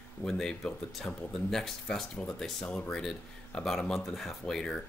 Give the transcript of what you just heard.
when they built the temple. The next festival that they celebrated about a month and a half later.